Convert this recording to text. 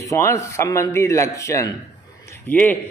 श्वास संबंधी लक्षण, ये।